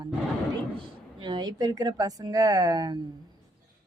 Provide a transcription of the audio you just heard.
அந்த மாதிரி. இப்போ இருக்கிற பசங்க.